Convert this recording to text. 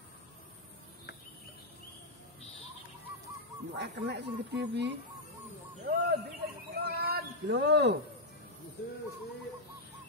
Iwake kena sing gede, Bi. Yo, di sepuluhan. Lho.